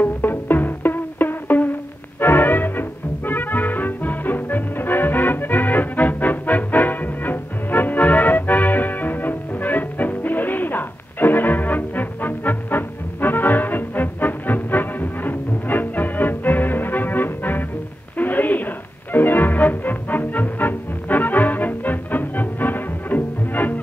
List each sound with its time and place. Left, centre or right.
0.0 s music: left
18.1 s a sound: left
19.1 s music: left